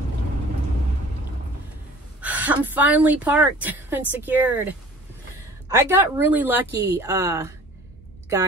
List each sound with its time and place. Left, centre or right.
2.1 s a woman's voice: centre
5.9 s speech: centre